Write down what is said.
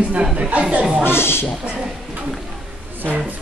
I said Shit. So it's